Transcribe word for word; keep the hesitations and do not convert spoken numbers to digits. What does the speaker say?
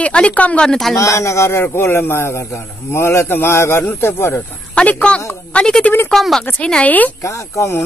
अलिक कम गर्नु थाल्नु माया नगरेर कसले माया गर्छ? मलाई त माया गर्नु त पर्यो त। अलिक कम, अलिकति पनि कम भएको छैन है? कहाँ कम?